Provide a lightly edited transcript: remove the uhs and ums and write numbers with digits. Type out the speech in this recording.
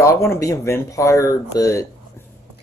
I want to be a vampire, but.